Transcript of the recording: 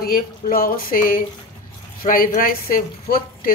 ये पुलाव से, fried rice से बहुत।